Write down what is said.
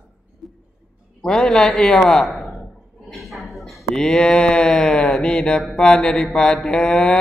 Mana nilai A awak? Ya, ni depan daripada.